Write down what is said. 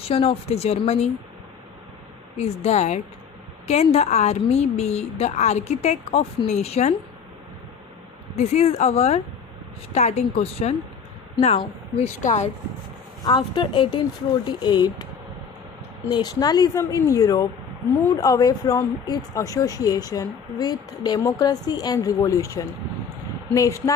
Of the Germany is that can the army be the architect of nation? This is our starting question. Now we start. After 1848, nationalism in Europe moved away from its association with democracy and revolution.